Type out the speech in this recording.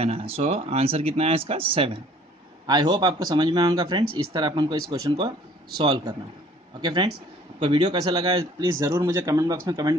आया। So answer कितना है इसका 7। I hope आपको समझ में आएगा फ्रेंड्स, इस तरह अपन को इस क्वेश्चन को सॉल्व करना है। ओके फ्रेंड्स, आपको वीडियो कैसा लगा है प्लीज़ ज़रूर मुझे कमेंट बॉक्स में कमेंट।